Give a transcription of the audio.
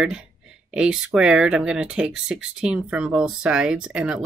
A squared, I'm going to take 16 from both sides, and it